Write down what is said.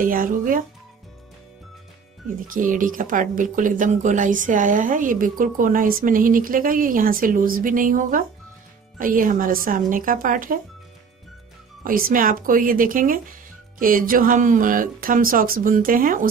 तैयार हो गया। ये देखिए एड़ी का पार्ट बिल्कुल एकदम गोलाई से आया है, ये बिल्कुल कोना इसमें नहीं निकलेगा, ये यहाँ से लूज भी नहीं होगा। और ये हमारा सामने का पार्ट है। और इसमें आपको ये देखेंगे कि जो हम थंब सॉक्स बुनते हैं।